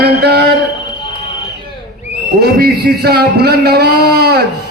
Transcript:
नंतर ओबीसीचा बुलंद आवाज.